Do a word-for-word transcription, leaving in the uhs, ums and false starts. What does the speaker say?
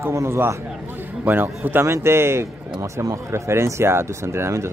¿Cómo nos va? Bueno, justamente como hacíamos referencia a tus entrenamientos.